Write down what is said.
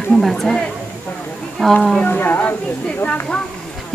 राख्नु भएको छ।